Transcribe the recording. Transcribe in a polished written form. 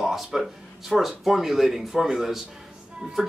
But as far as formulating formulas, we forget.